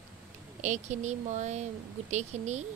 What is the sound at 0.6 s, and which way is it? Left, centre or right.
A woman's voice, right.